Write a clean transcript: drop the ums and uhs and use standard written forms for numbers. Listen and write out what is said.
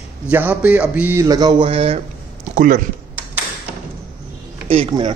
यहाँ पे अभी लगा हुआ है कूलर, एक मिनट।